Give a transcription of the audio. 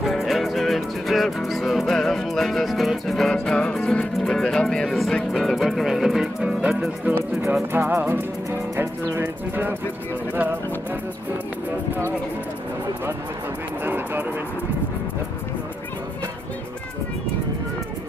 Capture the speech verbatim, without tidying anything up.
Enter into Jerusalem, let us go to God's house. With the healthy and the sick, with the worker and the weak, let us go to God's house. Enter into Jerusalem, let us go to God's house. Come and run with the wind and the gutter into deep. Let us go to God's house. We will celebrate.